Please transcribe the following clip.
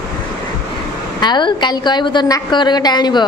ଆଉ କାଲି କହିବୁ ତୋ ନାକରେ ଗୋଟେ ଆଣିବ।